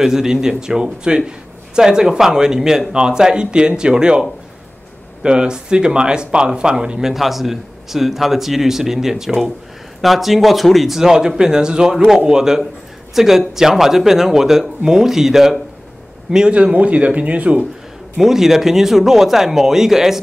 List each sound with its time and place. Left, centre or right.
0.0 s speech: centre; by 17.6 s right
18.1 s speech: centre